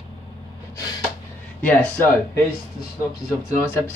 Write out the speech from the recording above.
Yeah, so here's the synopsis of tonight's episode.